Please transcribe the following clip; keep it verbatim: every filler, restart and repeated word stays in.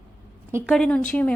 ఇక్కడి నుంచి మేము.